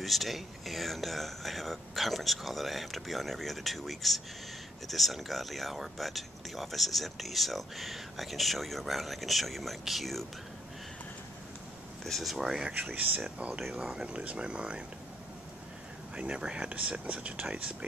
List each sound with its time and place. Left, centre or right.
0.0 s speech: centre
12.0 s speech: centre
12.4 s speech: centre
12.8 s speech: right
13.6 s speech: centre
14.0 s speech: right
16.2 s speech: centre